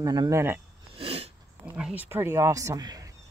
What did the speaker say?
In a minute. He's pretty awesome.